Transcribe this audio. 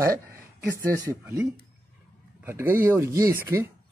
है किस तरह से फली फट गई है और ये इसके।